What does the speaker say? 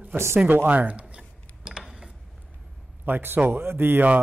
A single iron, like so. The